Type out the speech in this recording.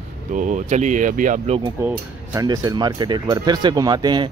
तो चलिए अभी आप लोगों को Sunday sale market एक बार फिर से घुमाते हैं।